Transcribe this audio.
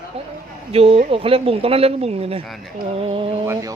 อยู่เขาเรียกบุ่งตรงนั้นเรียกบุ่งอยู่เนี่ย นั่นเนี่ย โอ้ อยู่วัดเดียว